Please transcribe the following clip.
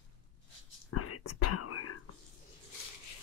of its power.